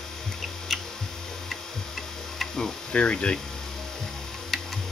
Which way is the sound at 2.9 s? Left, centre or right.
Left.